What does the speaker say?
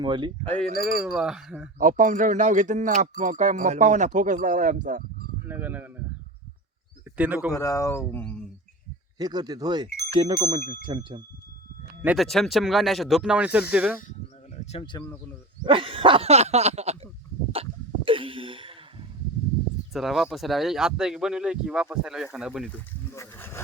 वाली. अरे नग बाबा. अहो, पाहुणा नाव घेते ना काय मग पाहुणा फोकस लागलाय आमचा. नग नग नग. ते नको. लोकं राव, हे करतेत होय. ते नको म्हणते छमछम, नाही तर छमछम गाणे अशा धोपनावाने चालते रे. नग नग, छम छम नको नग. चला, वापस आला. आता एक बनवलंय की वापस आला एखादा बनवतो.